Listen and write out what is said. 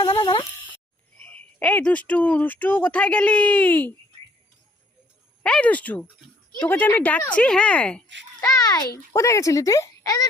দাঁড়া দাঁড়া। এই দুষ্টু, দুষ্টু কোথায় গেলি? এই দুষ্টু, তোকে যে আমি ডাকছি। হ্যাঁ। তাই? কোথায় গেছিলি তুই? এই তো।